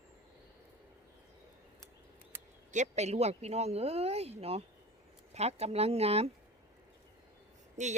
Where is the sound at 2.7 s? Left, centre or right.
Right.